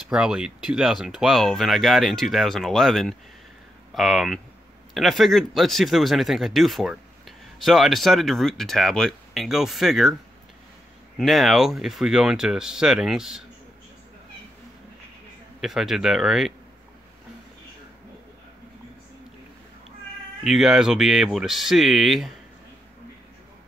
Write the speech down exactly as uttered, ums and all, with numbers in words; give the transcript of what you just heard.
Probably two thousand twelve, and I got it in two thousand eleven. Um, and I figured, let's see if there was anything I could do for it. So I decided to root the tablet, and go figure. Now, if we go into settings, if I did that right, you guys will be able to see.